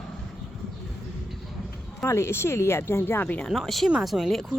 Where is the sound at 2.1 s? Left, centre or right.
Left.